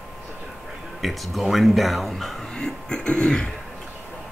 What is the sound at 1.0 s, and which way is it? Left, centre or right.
Speech, centre.